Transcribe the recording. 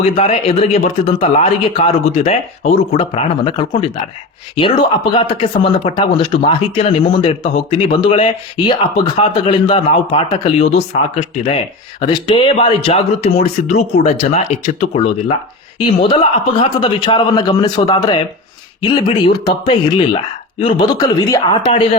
ಹೋಗಿದ್ದಾರೆ. ಎದುರಿಗೆ ಬರ್ತಿದ್ದಂತ ಲಾರಿಗೆ ಕಾರು ಗುದ್ದಿದೆ, ಅವರು ಕೂಡ ಪ್ರಾಣವನ್ನ ಕಳ್ಕೊಂಡಿದ್ದಾರೆ. ಎರಡು ಅಪಘಾತಕ್ಕೆ ಸಂಬಂಧಪಟ್ಟ ಒಂದಷ್ಟು ಮಾಹಿತಿಯನ್ನು ನಿಮ್ಮ ಮುಂದೆ ಇಡ್ತಾ ಹೋಗ್ತೀನಿ. ಬಂಧುಗಳೇ, ಈ ಅಪಘಾತಗಳಿಂದ ನಾವು ಪಾಠ ಕಲಿಯೋದು ಸಾಕಷ್ಟಿದೆ. ಅದೆಷ್ಟೇ ಬಾರಿ ಜಾಗೃತಿ ಮೂಡಿಸಿದ್ರೂ ಕೂಡ ಜನ ಎಚ್ಚೆತ್ತುಕೊಳ್ಳೋದಿಲ್ಲ. ಈ ಮೊದಲ ಅಪಘಾತದ ವಿಚಾರವನ್ನ ಗಮನಿಸೋದಾದ್ರೆ, ಇಲ್ಲಿ ಬಿಡಿ, ಇವ್ರು ತಪ್ಪೇ ಇರಲಿಲ್ಲ. ಇವರು ಬದುಕಲು ವಿಧಿ ಆಟ ಆಡಿದೆ.